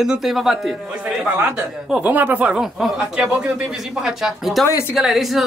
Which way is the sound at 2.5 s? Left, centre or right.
Centre.